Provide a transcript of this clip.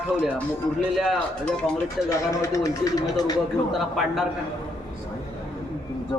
ठेवल्या, मग उरलेल्या ज्या काँग्रेसच्या जागांवरती वंचित उमेदवार उभा करून त्यांना पाडणार का?